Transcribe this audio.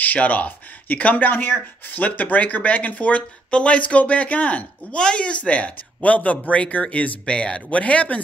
Shut off. You come down here, flip the breaker back and forth, the lights go back on. Why is that? Well, the breaker is bad. What happens